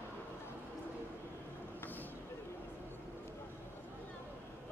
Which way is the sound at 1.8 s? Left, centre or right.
Left.